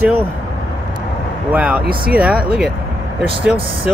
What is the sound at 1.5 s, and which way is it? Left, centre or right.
Speech, centre.